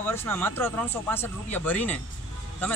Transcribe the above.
વર્ષના માત્ર 365 રૂપિયા ભરીને તમે.